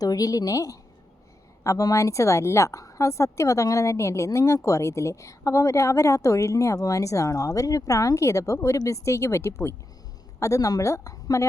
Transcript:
തൊഴിലിനെ അപമാനിച്ചതല്ല. അത് സത്യം, അതങ്ങനെ തന്നെയല്ലേ? നിങ്ങൾക്കും അറിയത്തില്ലേ? അപ്പോൾ അവർ ആ തൊഴിലിനെ അപമാനിച്ചതാണോ? അവരൊരു പ്രാങ്ക് ചെയ്തപ്പം ഒരു മിസ്റ്റേക്ക് പറ്റിപ്പോയി. അത് നമ്മൾ മലയാള.